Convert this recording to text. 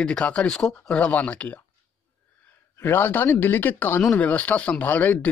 दिखाकर इसको रवाना किया। राजधानी दिल्ली के कानून व्यवस्था संभाल रही।